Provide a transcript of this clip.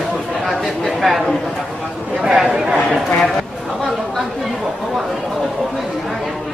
7 7 8 7 8 8ถามว่าเราตั้งชื่อที่บอกเขาว่าเขาจะช่วยเหลือให้